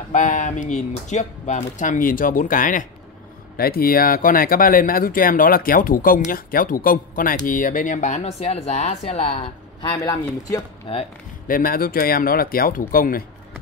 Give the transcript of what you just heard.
30.000 một chiếc và 100.000 cho bốn cái này. Đấy thì con này các bác lên mã giúp cho em đó là kéo thủ công nhá, kéo thủ công. Con này thì bên em bán nó sẽ là giá sẽ là 25.000 một chiếc. Đấy, lên mã giúp cho em đó là kéo thủ công này.